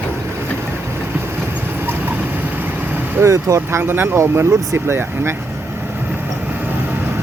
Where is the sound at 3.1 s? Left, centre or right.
Right.